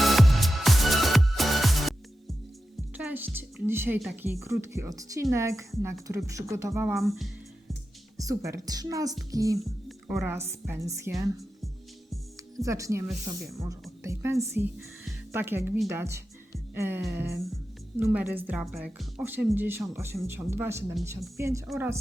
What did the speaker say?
Cześć! Dzisiaj taki krótki odcinek, na który przygotowałam super trzynastki oraz pensję. Zaczniemy sobie może od tej pensji. Tak jak widać, numery zdrapek 80, 82, 75 oraz